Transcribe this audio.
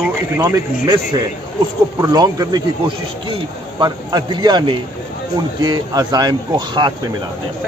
Economic mess है उसको prolong करने की कोशिश की, पर अदलिया ने उनके अज़ाइम को हाथ में मिला दिया।